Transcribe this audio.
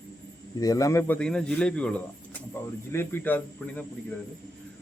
இது எல்லாமே பார்த்தீங்கன்னா ஜிலேபி வலை தான். அப்போ அவர் ஜிலேபி டார்கெட் பண்ணி தான் பிடிக்கிறாரு.